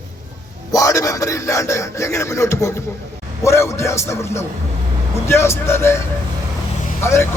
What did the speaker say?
Ward member ഇല്ലാണ്ട് എങ്ങനെ മുന്നോട്ട് പോകും? കുറെ ഉദ്യോഗസ്ഥരുണ്ടാവും. ഉദ്യോഗസ്ഥരെ അവരെ.